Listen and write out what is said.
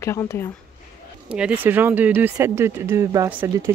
41. Regardez ce genre de set de